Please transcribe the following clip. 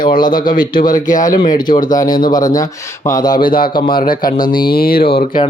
ഉള്ളതൊക്കെ വിറ്റുപെറുക്കിയാലും മേടിച്ചു കൊടുത്താനെന്ന് പറഞ്ഞ മാതാപിതാക്കന്മാരുടെ കണ്ണുനീരോർക്കുകയാണ്.